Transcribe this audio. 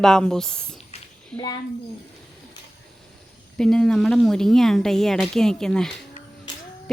Bamboos. പിന്നെ നമ്മുടെ മുരിങ്ങയാണ് കേട്ടോ ഈ ഇടയ്ക്ക് നിൽക്കുന്നത്.